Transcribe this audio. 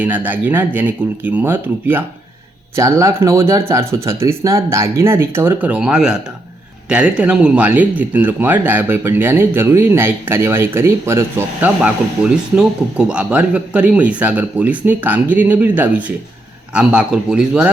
ના દાગીના, જેની કુલ કિંમત રૂપિયા 4,09,436ના દાગીના રિકવર કરવામાં આવ્યા હતા. ત્યારે તેના મૂળ માલિક જીતેન્દ્રકુમાર ડાયાભાઈ પંડ્યાને જરૂરી ન્યાયિક કાર્યવાહી કરી પરત સોંપતા બાકોર પોલીસનો ખૂબ ખૂબ આભાર વ્યક્ત કરી મહીસાગર પોલીસની કામગીરીને બિરદાવી છે. આમ બાકોર પોલીસ દ્વારા.